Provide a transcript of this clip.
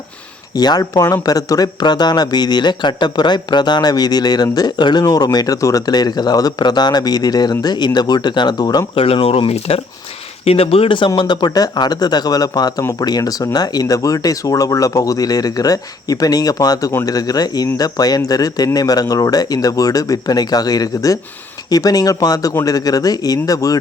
யாழ்ப்பாணம் பருத்துறை பிரதான வீதியில் கட்டப்பிராய் பிரதான வீதியிலிருந்து 700 மீட்டர் தூரத்தில் இருக்குது. அதாவது பிரதான வீதியிலிருந்து இந்த வீட்டுக்கான தூரம் 700 மீட்டர். இந்த வீடு சம்பந்தப்பட்ட அடுத்த தகவலை பார்த்தோம் அப்படி என்று சொன்னால், இந்த வீட்டை சூழவுள்ள பகுதியில் இருக்கிற இப்போ நீங்கள் பார்த்து கொண்டிருக்கிற இந்த பயன்தரு தென்னை மரங்களோட இந்த வீடு விற்பனைக்காக இருக்குது. இப்போ நீங்கள் பார்த்து கொண்டிருக்கிறது இந்த வீடு.